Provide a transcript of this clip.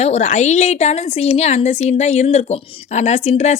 ஒரு ஹைலைட்டான சீனே அந்த சீன் தான் இருந்திருக்கும். ஆனால் சின்ரா.